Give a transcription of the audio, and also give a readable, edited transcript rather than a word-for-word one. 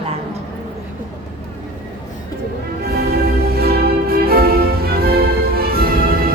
Land.